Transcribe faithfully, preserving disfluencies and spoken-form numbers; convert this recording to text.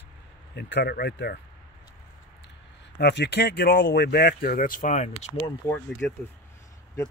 and cut it right there. Now, if you can't get all the way back there, that's fine. It's more important to get the get